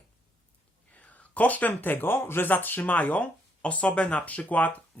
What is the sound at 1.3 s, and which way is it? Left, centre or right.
Speech, left.